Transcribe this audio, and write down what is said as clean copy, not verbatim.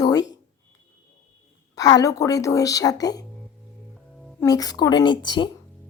দই ভালো করে দইয়ের সাথে মিক্স করে নিচ্ছি।